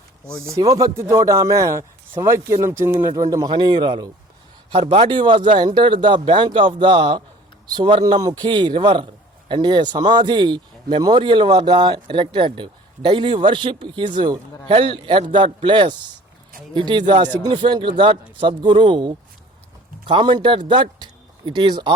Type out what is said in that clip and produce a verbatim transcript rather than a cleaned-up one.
శివభక్తితో ఆమె శివైక్యం చెందినటువంటి మహనీయురాలు. Her body was the entered the bank of the Suvarnamukhi river and a samadhi memorial was the erected. Daily worship is held at that place. It is the significant that Sadhguru commented that it is.